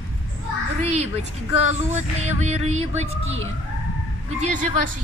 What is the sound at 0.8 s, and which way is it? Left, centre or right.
Speech, right.